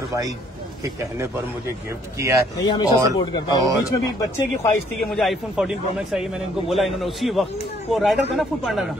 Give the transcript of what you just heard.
भाई के कहने पर मुझे गिफ्ट किया है। ये हमेशा सपोर्ट करता हूँ। बीच में भी एक बच्चे की ख्वाहिश थी कि मुझे iPhone 14 Pro Max चाहिए, मैंने इनको बोला, इन्होंने उसी वक्त वो राइडर था ना फूड पांडा का।